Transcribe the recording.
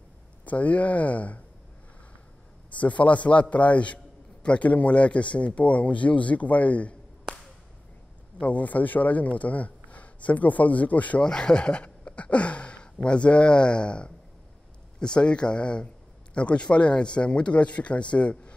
Isso aí é... Se você falasse lá atrás pra aquele moleque assim, pô, um dia o Zico vai... Não, vou fazer chorar de novo, tá vendo? Sempre que eu falo do Zico, eu choro. Mas é... Isso aí, cara, é o que eu te falei antes, é muito gratificante. Você